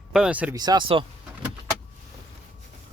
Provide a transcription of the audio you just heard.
Pełen serwis ASO.